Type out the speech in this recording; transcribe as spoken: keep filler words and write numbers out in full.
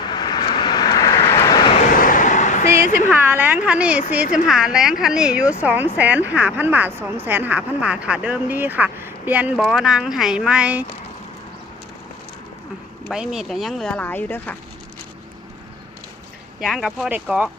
สี่สิบห้าแรงคันนี้สี่สิบห้าแรงคันนี้อยู่สองแสนห้าพันบาทสองแสนห้าพันบาทค่ะเดิมดีค่ะ เปลี่ยนเบาะนางไหไหม อ่ะใบมีดก็ยังเหลือหลายอยู่เด้วยค่ะ ยางกับพ่อได้เกาะ